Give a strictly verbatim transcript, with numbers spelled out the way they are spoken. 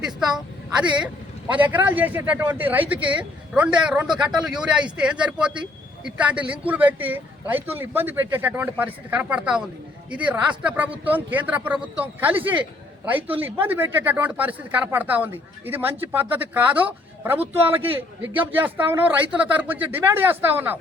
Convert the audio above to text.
ఇస్తాం. అది పది ఎకరాలు చేసేటటువంటి రైతుకి రెండు రెండు కట్టలు యూరియా ఇస్తే ఏం సరిపోద్ది? ఇట్లాంటి లింకులు పెట్టి రైతుల్ని ఇబ్బంది పెట్టేటటువంటి పరిస్థితి కనపడతా ఉంది. ఇది రాష్ట్ర ప్రభుత్వం, కేంద్ర ప్రభుత్వం కలిసి రైతుల్ని ఇబ్బంది పెట్టేటటువంటి పరిస్థితి కనపడతా ఉంది. ఇది మంచి పద్ధతి కాదు. ప్రభుత్వాలకి విజ్ఞప్తి చేస్తా ఉన్నాం, రైతుల తరపు నుంచి డిమాండ్ చేస్తా ఉన్నాం.